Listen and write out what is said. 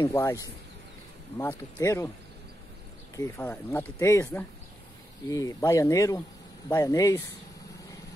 Linguagem matuteiro, que fala matutês, né? E baianeiro, baianês.